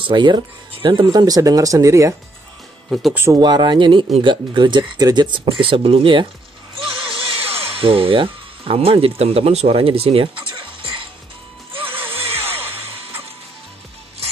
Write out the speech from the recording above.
Slayer. Dan teman-teman bisa dengar sendiri ya. Untuk suaranya nih nggak grejet-grejet seperti sebelumnya ya. Tuh ya, aman jadi teman-teman suaranya di sini ya.